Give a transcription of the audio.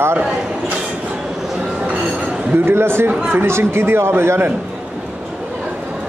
আর beauty লাসির finishing কী দিয়ে হবে জানেন?